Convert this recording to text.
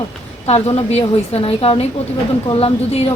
তার জন্য বিয়ে হয়েছে না, এই কারণেই প্রতিবেদন করলাম। যদি।